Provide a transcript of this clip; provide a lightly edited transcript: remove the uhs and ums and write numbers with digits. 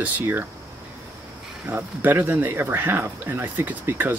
This year, better than they ever have, and I think it's because